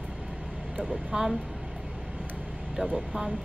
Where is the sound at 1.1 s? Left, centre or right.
Centre.